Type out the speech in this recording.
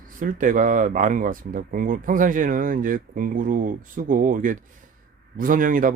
쓸 때가 많은 것 같습니다. 공구 평상시에는 이제 공구로 쓰고 이게 무선형이다.